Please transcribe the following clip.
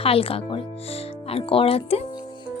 হালকা করে। আর কড়াতে।